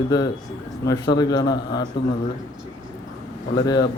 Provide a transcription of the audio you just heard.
ഇത് മെഷീനറിയിലാണ് ആട്ടുന്നത്. വളരെ.